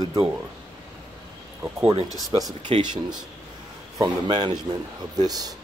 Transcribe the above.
The door, according to specifications from the management of this